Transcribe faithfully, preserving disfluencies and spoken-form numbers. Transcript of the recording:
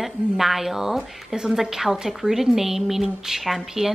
Niall. This one's a Celtic rooted name meaning champion.